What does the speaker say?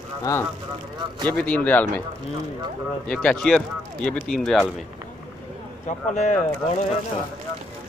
हाँ, ये भी 3 रियाल में। ये कैचियर, ये भी 3 रियाल में। चप्पल है, बड़ो है ना।